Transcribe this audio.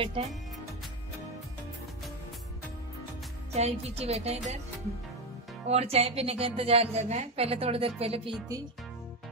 बैठे हैं, चाय पी के बैठे हैं इधर, और चाय पीने का इंतजार कर रहे हैं। पहले थोड़ी देर पहले पी थी।